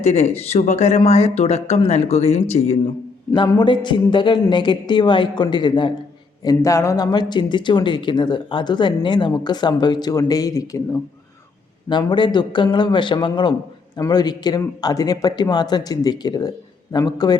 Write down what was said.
ശുഭകരമായ തുടക്കം നൽകുകയും ചെയ്യുന്നു. നമ്മുടെ ചിന്തകൾ നെഗറ്റീവായിക്കൊണ്ടിരുന്നാൽ എന്താണോ നമ്മൾ ചിന്തിച്ചു കൊണ്ടിരിക്കുന്നത് അതുതന്നെ നമുക്ക് സംഭവിച്ചു കൊണ്ടേയിരിക്കുന്നു. നമ്മുടെ ദുഃഖങ്ങളും വിഷമങ്ങളും നമ്മളൊരിക്കലും അതിനെപ്പറ്റി മാത്രം ചിന്തിക്കരുത്. നമുക്ക്.